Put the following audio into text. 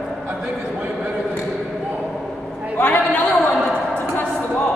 I think it's way better than the wall. Well, I have another one to touch the wall.